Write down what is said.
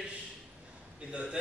אין דער.